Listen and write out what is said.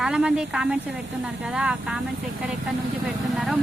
చాలా మంది కామెంట్స్ పెడుతున్నారు కదా, ఆ కామెంట్స్ ఎక్కడెక్కడ నుంచి పెడుతున్నారో.